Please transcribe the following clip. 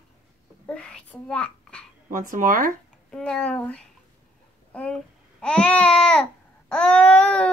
That. Want some more? No. Oh. Oh.